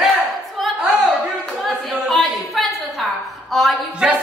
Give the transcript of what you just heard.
Oh, are you friends with her? Are you friends